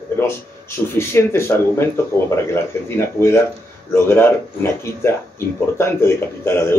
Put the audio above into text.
Tenemos suficientes argumentos como para que la Argentina pueda lograr una quita importante de capital.